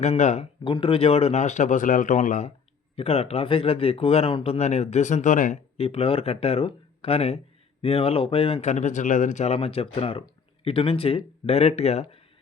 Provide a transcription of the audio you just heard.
భాగంగా Guntur Vijayawada non stop బస్సులు వెళ్ళటం వల్ల ఇక్కడ ట్రాఫిక్ రద్దీ ఎక్కువగానే ఉంటుందనే ఉద్దేశంతోనే ఈ ఫ్లైఓవర్ కట్టారు. కానీ దీనివల్ల ఉపయోగం కనిపించట్లేదని చాలామంది చెప్తున్నారు. ఇటు నుంచి డైరెక్ట్గా.